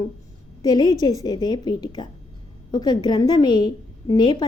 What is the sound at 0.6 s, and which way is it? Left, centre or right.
A woman's voice, centre.